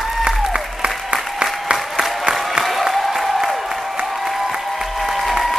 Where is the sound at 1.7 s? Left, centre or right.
Centre.